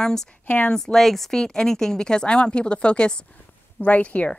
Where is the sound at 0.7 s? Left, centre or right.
Centre.